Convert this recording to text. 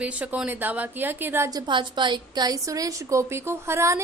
विश्लेषकों ने दावा किया कि राज्य भाजपा इकाई सुरेश गोपी को हराने।